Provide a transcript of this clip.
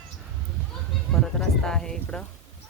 परत रस्ता आहे इकडं.